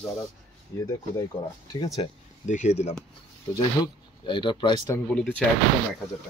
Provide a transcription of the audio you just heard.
যারা ইয়েতে খোদাই করা, ঠিক আছে, দেখিয়ে দিলাম। তো যাই হোক, এটার প্রাইসটা আমি বলে দিচ্ছি একদম 1000 টাকা।